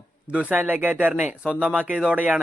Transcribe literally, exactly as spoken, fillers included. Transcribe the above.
Dusan ലഗേറ്ററിനെ സ്വന്തമാക്കിയതോടെയാണ്.